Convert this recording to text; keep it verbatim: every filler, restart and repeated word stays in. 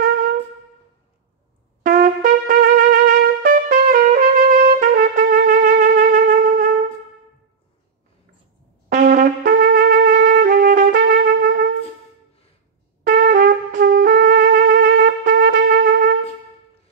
(no speech)